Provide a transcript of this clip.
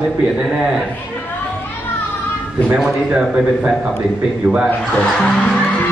ไม่เปลี่ยนแน่ๆ ถึงแม้วันนี้จะไปเป็นแฟนคลับหลินปิงอยู่บ้างแต่